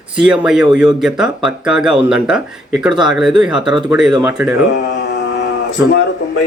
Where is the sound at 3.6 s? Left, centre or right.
Centre.